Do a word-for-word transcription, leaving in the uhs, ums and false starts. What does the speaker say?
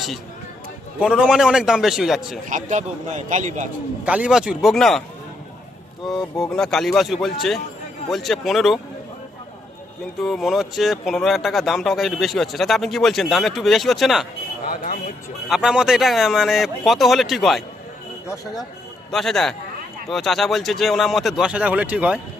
পনেরো মানে অনেক দাম বেশি হয়ে যাচ্ছে। কালীবাছুর বগনা, তো বগনা কালীবাছুর বলছে বলছে পনেরো, কিন্তু মনে হচ্ছে পনেরো হাজার টাকা দামটা আমার কাছে একটু বেশি হচ্ছে। চাচা আপনি কি বলছেন, দাম একটু বেশি হচ্ছে না? আপনার মতে এটা মানে কত হলে ঠিক হয়? দশ হাজার। দশ হাজার। তো চাচা বলছে যে ওনার মতে দশ হাজার হলে ঠিক হয়।